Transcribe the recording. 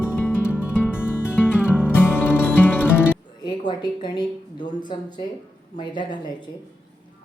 एक वाटी कणिक, 2 चमचे मैदा घालायचे.